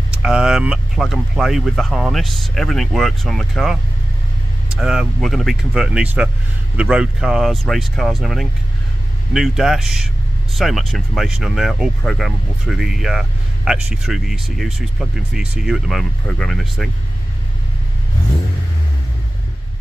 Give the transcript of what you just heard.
Plug and play with the harness. Everything works on the car. We're going to be converting these for the road cars, race cars and everything. New dash, so much information on there, all programmable through the actually through the ECU. So he's plugged into the ECU at the moment, programming this thing.